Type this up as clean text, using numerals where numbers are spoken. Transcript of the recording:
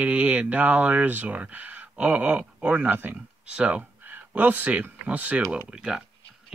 $88 or nothing. So we'll see. We'll see what we got.